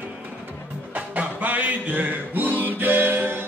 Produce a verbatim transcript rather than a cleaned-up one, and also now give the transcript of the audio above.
Bàbá Ìjẹ̀bú dé.